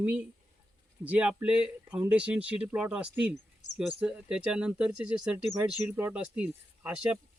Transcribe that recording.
मी जे आपले foundation seed plot असतील किंवा त्याच्यानंतरचे जे certified seed plot असतील, अशा.